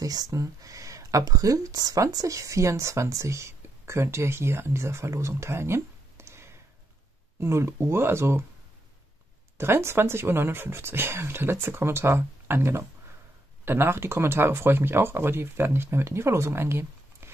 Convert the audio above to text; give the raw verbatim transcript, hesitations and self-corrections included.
April zweitausendvierundzwanzig könnt ihr hier an dieser Verlosung teilnehmen. null Uhr, also dreiundzwanzig Uhr neunundfünfzig, der letzte Kommentar angenommen. Danach die Kommentare freue ich mich auch, aber die werden nicht mehr mit in die Verlosung eingehen.